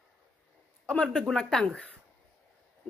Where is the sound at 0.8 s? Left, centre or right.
Centre.